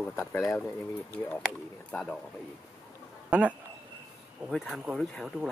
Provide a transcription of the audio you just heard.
ตัดไปแล้วเนี่ยยังมีออกมาอีกเนี่ยตาดอกออกมาอีก นั่นน่ะ โอ้ยทำก่อนแถวดู